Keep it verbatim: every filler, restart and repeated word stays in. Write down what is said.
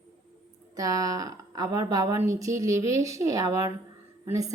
তা আবার বাবা নিচেই নেমে এসে আবার মানে।